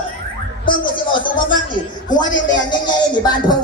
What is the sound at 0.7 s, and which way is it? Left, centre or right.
Speech, left.